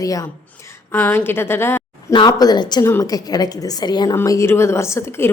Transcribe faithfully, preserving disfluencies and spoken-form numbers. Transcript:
சரியா? கிட்டத்தட்ட நாற்பது லட்சம் நமக்கு கிடைக்கிது, சரியா? நம்ம இருபது வருஷத்துக்கு.